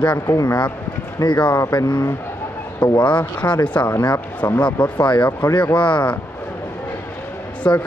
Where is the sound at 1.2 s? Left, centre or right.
Left.